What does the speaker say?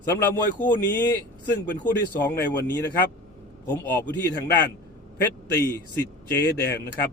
สำหรับมวยคู่นี้ซึ่งเป็นคู่ที่ 2 ในวันนี้นะครับ ผมออกไปที่ทางด้านเพชรตีสิทธิ์เจแดงนะครับ